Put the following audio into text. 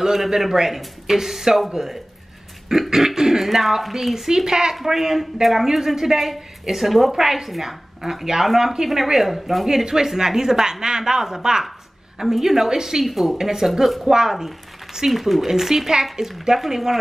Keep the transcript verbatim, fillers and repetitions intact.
A little bit of breading. It's so good. Now, the SeaPak brand that I'm using today, it's a little pricey now. Uh, y'all know I'm keeping it real. Don't get it twisted. Now, these are about nine dollars a box. I mean, you know, it's seafood, and it's a good quality seafood. And SeaPak is definitely one of